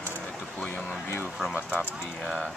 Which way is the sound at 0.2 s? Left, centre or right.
Centre.